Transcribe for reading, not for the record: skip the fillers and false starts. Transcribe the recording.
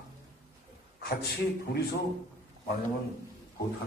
같이 둘이서 말하자면.